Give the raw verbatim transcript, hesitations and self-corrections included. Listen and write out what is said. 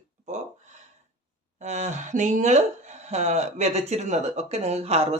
അപ്പോൾ നിങ്ങൾ വിതച്ചിരുന്നത് ഒക്കെ നിങ്ങൾക്ക് ഹാർവെസ്റ്റ്.